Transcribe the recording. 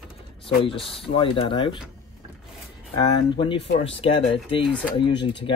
So you just slide that out. And when you first get it, these are usually together.